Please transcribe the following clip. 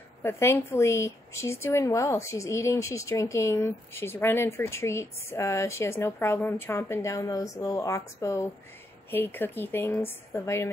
But thankfully, she's doing well. She's eating, she's drinking, she's running for treats. She has no problem chomping down those little Oxbow hay cookie things, the vitamin.